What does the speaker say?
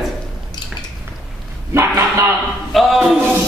Knock, knock, knock.